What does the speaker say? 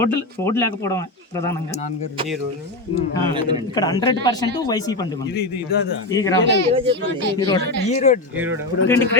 Road లేకపోవడం ప్రధానంగా. ఇక్కడ 100% వైసీపీ అండి మనకి. ఈ గ్రామం ఈ రోడ్డు. రెండు.